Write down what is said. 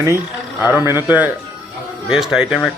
আরও মেনুতে best item.